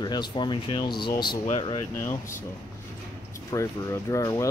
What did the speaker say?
Has forming channels is also wet right now, so let's pray for a drier weather.